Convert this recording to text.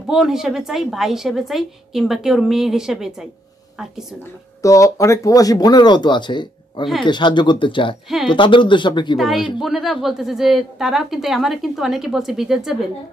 বোন হিসেবে চাই, ভাই হিসেবে চাই, কিংবা কেউ মেয়ে হিসেবে চাই, আর কিছু না আমার। তো অনেক প্রবাসী বোনেরাও তো আছে, অনেকে সাহায্য করতে চায়, তো তাদের উদ্দেশ্যে আপনি কি বলবেন? তাই বোনেরা বলতেছে যে তারাও কিন্তু আমার কিন্তু অনেকে বলছে বিদেশ যাবেন।